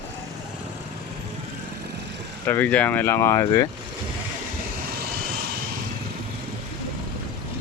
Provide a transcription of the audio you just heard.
Traffic jam எல்லாம் ஆகுது.